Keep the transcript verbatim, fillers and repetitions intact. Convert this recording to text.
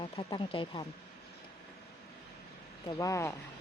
ถ้าตั้งใจทำ แต่ว่า